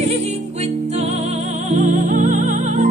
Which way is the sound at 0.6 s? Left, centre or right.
Right.